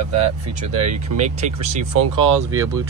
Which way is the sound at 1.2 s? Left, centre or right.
Centre.